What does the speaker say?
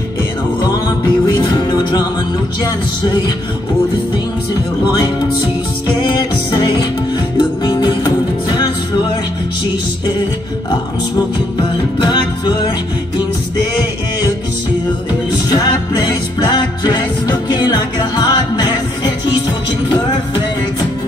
And I wanna be with you, no drama, no jealousy. All the things that I want, too scared to say. Look me on the dance floor, she said, I'm smoking by the back door instead. 'Cause you in a strapless black dress, looking like a hot mess, and she's looking perfect.